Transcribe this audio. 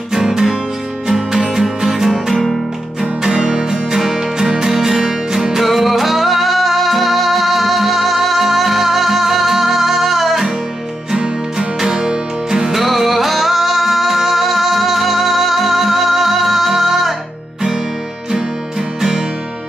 No,